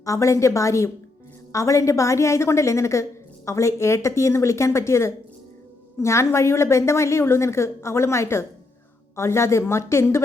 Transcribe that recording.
അവളെന്റെ ഭാര്യയും. അവളെന്റെ ഭാര്യ ആയതുകൊണ്ടല്ലേ നിനക്ക് അവളെ ഏട്ടത്തി എന്ന് വിളിക്കാൻ പറ്റിയത്? ഞാൻ വഴിയുള്ള ബന്ധമല്ലേ ഉള്ളൂ നിനക്ക് അവളുമായിട്ട്, അല്ലാതെ മറ്റെന്തു.